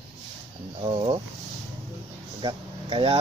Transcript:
Oo. Kaya.